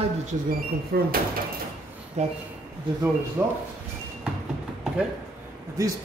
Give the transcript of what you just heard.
You're just going to confirm that the door is locked. Okay. At this